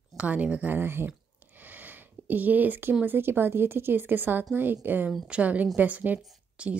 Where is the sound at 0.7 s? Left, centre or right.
Right.